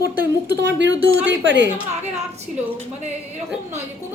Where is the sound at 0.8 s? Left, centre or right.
Right.